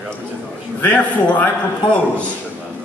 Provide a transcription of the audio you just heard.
Therefore, I propose